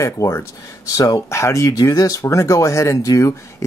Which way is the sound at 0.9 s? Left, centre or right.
Left.